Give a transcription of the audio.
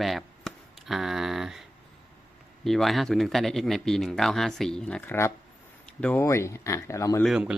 แบบDY 501 ZXX ในปี 1954 นะครับ โดยเดี๋ยวเรามาเริ่มกัน